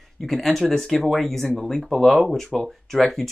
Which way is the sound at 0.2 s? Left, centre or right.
Centre.